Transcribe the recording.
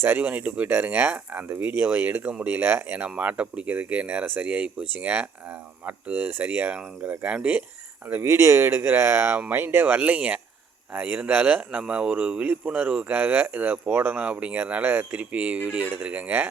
சரி பண்ணிட்டு போயிட்டாருங்க. அந்த வீடியோவை எடுக்க முடியல, ஏன்னா மாட்டை பிடிக்கிறதுக்கே நேரம் சரியாகி போச்சுங்க. மாட்டு சரியாகணுங்கிறக்காண்டி அந்த வீடியோ எடுக்கிற மைண்டே வரலைங்க. இருந்தாலும் நம்ம ஒரு விழிப்புணர்வுக்காக இதை போடணும் அப்படிங்கிறனால திருப்பி வீடியோ எடுத்திருக்கேங்க.